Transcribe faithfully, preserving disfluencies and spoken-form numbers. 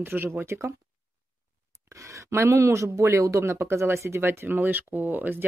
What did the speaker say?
Животика. Моему мужу более удобно показалось одевать малышку с.